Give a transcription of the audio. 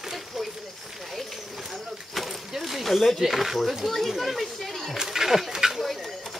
A poisonous snake. Get a big Allegedly poisonous. Well, he's got a machete. You'd assume he'd be poisonous.